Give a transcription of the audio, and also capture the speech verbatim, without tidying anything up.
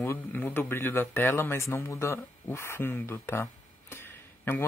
Muda o brilho da tela, mas não muda o fundo, tá? Em algumas